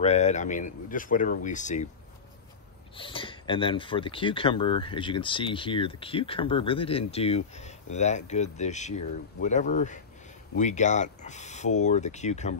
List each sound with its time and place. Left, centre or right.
0.0 s speech: centre
3.0 s speech: centre